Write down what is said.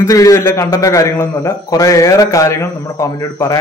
ഇന്നത്തെ വീഡിയോ വലിയ കണ്ടന്റോ കാര്യങ്ങളൊന്നുമല്ല, കുറേയേറെ കാര്യങ്ങൾ നമ്മുടെ ഫാമിലിയോട് പറയാൻ.